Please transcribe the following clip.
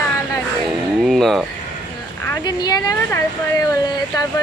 না, আগে নিয়ে নেবে তারপরে বলে, তারপরে।